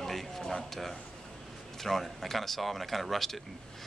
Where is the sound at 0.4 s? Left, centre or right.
Centre.